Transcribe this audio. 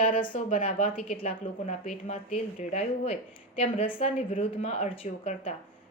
આ રસ્તો બનાવવાથી કેટલાક લોકોના પેટમાં તેલ રેડાયું હોય તેમ રસ્તાની વિરોધમાં અરજીઓ કરતા.